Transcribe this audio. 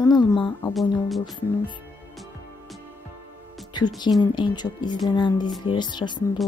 Kanalıma abone olursunuz. Türkiye'nin en çok izlenen dizileri sırasında.